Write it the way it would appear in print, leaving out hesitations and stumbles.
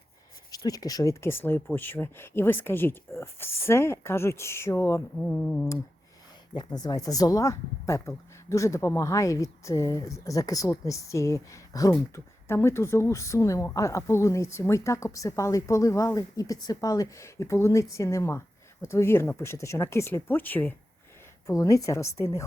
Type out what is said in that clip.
Штучки, що від кислої почви. І ви скажіть, все кажуть, що як називається, зола, пепел, дуже допомагає від закислотності ґрунту. Та ми ту золу сунемо, а полуницю ми і так обсипали, і поливали, і підсипали, і полуниці нема. От ви вірно пишете, що на кислій почві полуниця рости не.